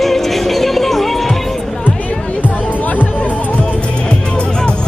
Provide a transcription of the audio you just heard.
Я благаю.